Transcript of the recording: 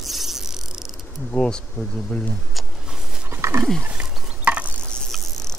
Господи, блин.